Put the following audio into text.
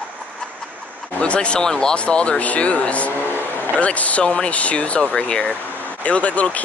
Looks like someone lost all their shoes. There's like so many shoes over here. They look like little